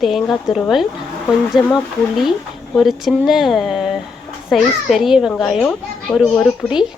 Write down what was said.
தேங்காய் துருவல், கொஞ்சமாக புளி, ஒரு சின்ன சைஸ் பெரிய வெங்காயம், ஒரு புடி.